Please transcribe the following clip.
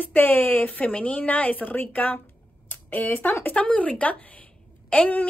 Femenina, es rica, está muy rica. En